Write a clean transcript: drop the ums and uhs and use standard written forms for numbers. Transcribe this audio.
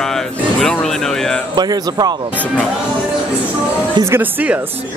We don't really know yet. But here's the problem. What's the problem? He's going to see us.